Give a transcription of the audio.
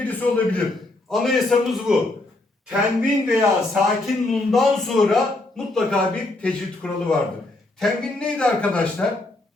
Birisi olabilir. Anayasamız bu. Tenvin veya sakin nundan sonra mutlaka bir tecvid kuralı vardır. Tenvin neydi arkadaşlar?